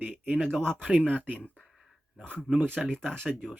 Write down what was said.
Eh nagawa pa rin natin, no, na magsalita sa Diyos.